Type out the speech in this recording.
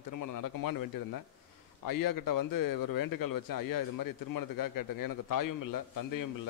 திருமணம் நடக்குமான்னு வேண்டியிருந்தேன். ஐயா கிட்ட வந்து ஒரு வேண்டுகோள் வச்சேன். ஐயா இது மாதிரி திருமணத்துக்காக கேட்டுங்க, எனக்கு தாயும் இல்லை தந்தையும் இல்லை.